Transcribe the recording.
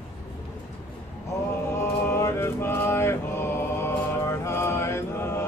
Heart of my heart, I love.